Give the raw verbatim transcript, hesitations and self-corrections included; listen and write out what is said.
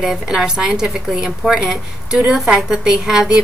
And are scientifically important due to the fact that they have the